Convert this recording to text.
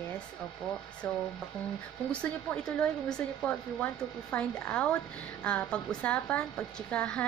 Yes, opo. So, kung gusto niyo pong ituloy, kung gusto niyo po, if you want to find out, pag-usapan, pagtsikahan,